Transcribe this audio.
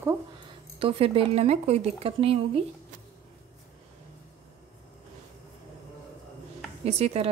को, तो फिर बेलने में कोई दिक्कत नहीं होगी। इसी तरह।